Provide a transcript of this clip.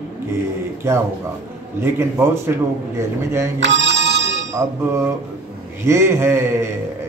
कि क्या होगा, लेकिन बहुत से लोग जेल में जाएंगे। अब ये है।